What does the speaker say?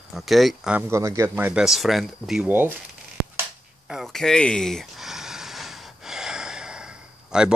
Okay, I'm gonna get my best friend DeWalt. Okay. I